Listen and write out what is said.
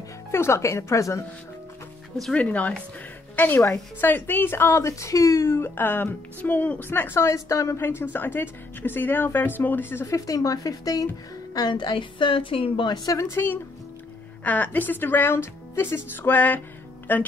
Feels like getting a present. It's really nice. Anyway, so these are the two small snack size diamond paintings that I did. As you can see, they are very small. This is a 15 by 15 and a 13 by 17. This is the round, this is the square, and